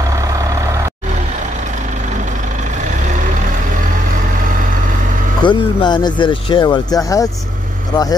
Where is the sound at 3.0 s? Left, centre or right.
Right.